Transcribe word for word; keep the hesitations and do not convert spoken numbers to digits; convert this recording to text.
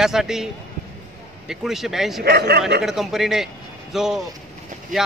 यासाठी एकोणीसशे ब्याऐंशीपासून माणिकगड कंपनीने जो या.